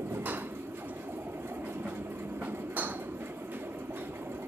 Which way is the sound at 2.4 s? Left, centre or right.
Right.